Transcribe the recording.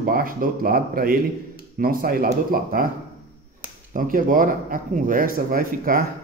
Baixo do outro lado, para ele não sair lá do outro lado, tá? Então aqui agora a conversa vai ficar.